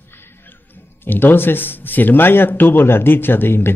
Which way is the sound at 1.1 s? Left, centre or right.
Left.